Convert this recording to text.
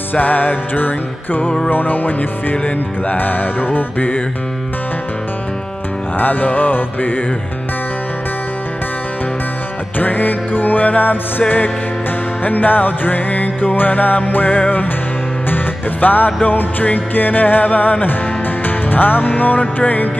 Sad, drink Corona when you're feeling glad. Oh, beer, I love beer. I drink when I'm sick, and I'll drink when I'm well. If I don't drink in heaven, I'm gonna drink.